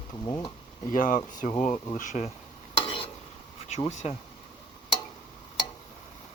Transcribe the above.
Тому я всього лише вчуся.